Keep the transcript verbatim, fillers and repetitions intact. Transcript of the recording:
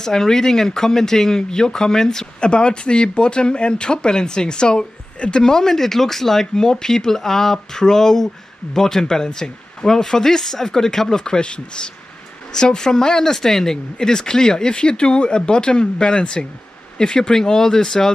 I'm reading and commenting your comments about the bottom and top balancing. So at the moment it looks like more people are pro bottom balancing. Well, for this I've got a couple of questions. So from my understanding, it is clear if you do a bottom balancing, if you bring all the cells